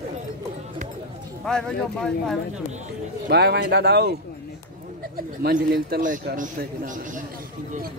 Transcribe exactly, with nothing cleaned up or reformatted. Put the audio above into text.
Bye bye bye bye. Bye bye दादा मंजिल तले करते।